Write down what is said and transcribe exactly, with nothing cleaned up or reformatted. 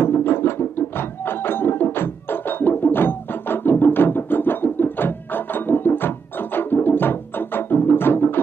(no speech)